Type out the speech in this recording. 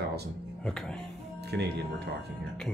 Okay. Canadian, we're talking here.